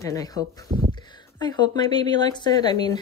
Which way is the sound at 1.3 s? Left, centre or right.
Centre.